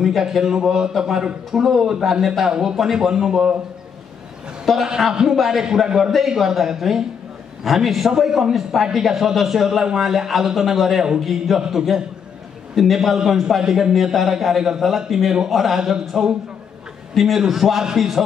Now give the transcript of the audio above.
भूमिका खेल्नुभयो, तपाईहरु ठुलो राजनेता हो पनि भन्नुभयो, तर आफ्नो बारे कुरा गर्दै गर्दा चाहिँ हामी सबै कम्युनिस्ट पार्टीका सदस्यहरूलाई उहाँले आलोचना गरे हो कि जस्तो क्या। नेपाल कम्युनिस्ट पार्टीका नेता र कार्यकर्तालाई तिमीहरू अराजक छौ, तिमीहरू स्वार्थी छौ।